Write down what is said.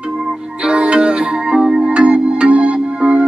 Yeah.